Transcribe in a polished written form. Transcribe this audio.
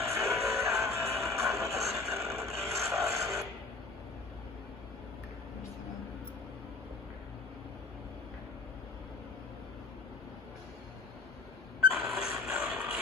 Será?